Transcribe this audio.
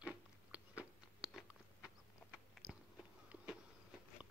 (no speech)